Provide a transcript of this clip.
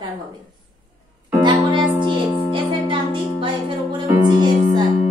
হবে। তারপরে আসছি এফ, এফ এর ডান দিক বা এফ এর উপরে উঠছি এফ শার্প।